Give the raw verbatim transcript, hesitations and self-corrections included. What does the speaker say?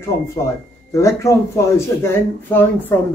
Electron flow. The electron flows are then flowing from